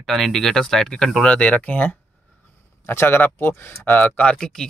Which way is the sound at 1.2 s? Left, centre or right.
Centre.